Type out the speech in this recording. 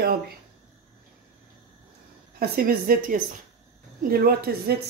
أبيض. هسيب الزيت يسخن. دلوقتي الزيت.